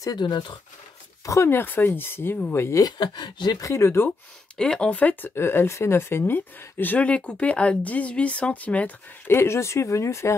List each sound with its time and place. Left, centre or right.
0.0 s speech: left
1.2 s speech: left
1.5 s speech: left
2.8 s speech: left
4.6 s speech: centre
5.3 s speech: left
9.3 s speech: left